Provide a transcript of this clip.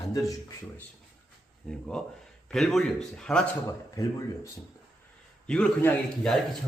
만들어줄 필요가 있습니다. 이런 거 별 볼 일 없어요. 하나 쳐봐요. 별 볼 일 없습니다. 이걸 그냥 이렇게 얇게 쳐.